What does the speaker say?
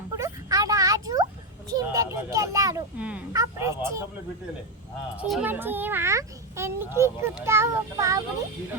అప్పుడు ఆ రాజు చీమ దగ్గరికి వెళ్ళాడు. అప్పుడు చీమ చీమ ఎందుకు కుట్టావు బాబుని?